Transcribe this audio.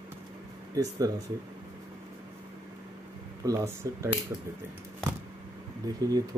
इस तरह से प्लास से टाइट कर देते हैं। देखिए ये।